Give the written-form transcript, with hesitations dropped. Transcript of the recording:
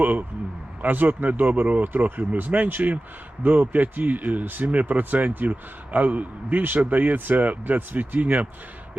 Азотне добриво трохи ми зменшуємо до 5-7%, а більше дається для цвітіння.